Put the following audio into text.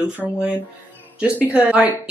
From one, just because like